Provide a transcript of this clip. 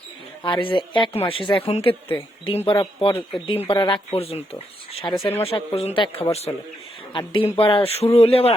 আর এই যে 1 মাস, এই যে এখন ক্ষেত্রে ডিম পাড়ার আগ পর্যন্ত 4.5 মাস আগ পর্যন্ত এক খাবার চলে। আর ডিম পাড়া শুরু হলে আবার।